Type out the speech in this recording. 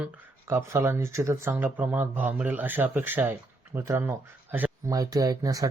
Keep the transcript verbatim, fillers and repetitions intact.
कापसाला निश्चितच चांगल्या प्रमाणात भाव मिळेल अशी अपेक्षा आहे. मित्रांनो, अशा माहिती ऐकण्यासाठी.